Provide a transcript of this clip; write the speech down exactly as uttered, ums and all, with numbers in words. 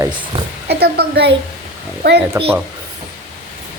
Guys. Ito pa, guys. Ito po.